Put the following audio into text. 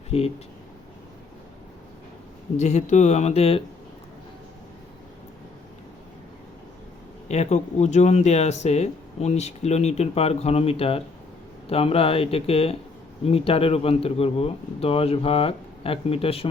Fit. যেহেতু আমাদের একক ওজন দেওয়া আছে 19 কিলোনিউটন পার ঘনমিটার, তো আমরা এটাকে মিটারে রূপান্তর করব। 10 ভাগ 1 মিটার।